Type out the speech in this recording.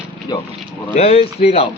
Jai Sriram.